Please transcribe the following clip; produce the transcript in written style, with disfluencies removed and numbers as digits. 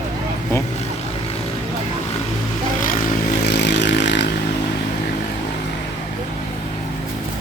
Hmm?